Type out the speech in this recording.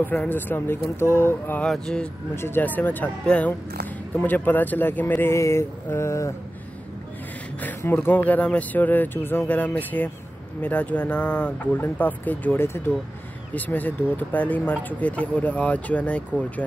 Friends अस्सलाम वालेकुम। तो आज मुझे जैसे मैं छत पे आया हूँ तो मुझे पता चला कि मेरे मुर्गों वगैरह में से और चूज़ों वगैरह में से मेरा जो है ना गोल्डन पफ के जोड़े थे दो, जिसमें से दो तो पहले ही मर चुके थे और आज जो है ना एक और जो है।